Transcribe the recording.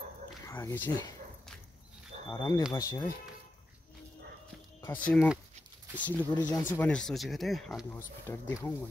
अघि चाहिँ आरामले बस्यो है। खासै म सिलगढी जान्छु भनेर सोचेको थिएँ, अलि हस्पिटल देखाउँ।